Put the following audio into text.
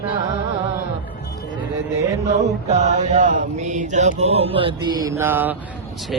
ছেড়ে দে নৌকায়, আমি যাব মদিনা।